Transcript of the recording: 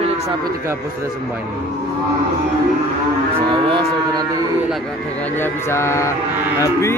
Milik sapi tiga bos semua ini. Insya Allah semoga nanti dagangannya bisa habis.